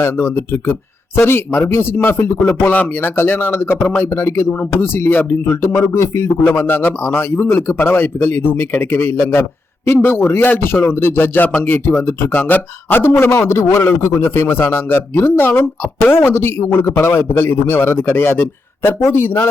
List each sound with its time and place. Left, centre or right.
0.0 s a man's voice: left
2.6 s speech: left
3.0 s a man's voice: left